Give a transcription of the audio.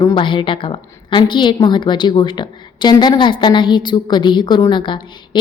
बाहेर टाकावा. आणखी एक महत्त्वाची गोष्ट, चंदन घासताना ही चूक कधीही करू नका.